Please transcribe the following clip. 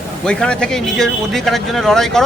ওইখানে থেকেই নিজের অধিকারের জন্য লড়াই করো।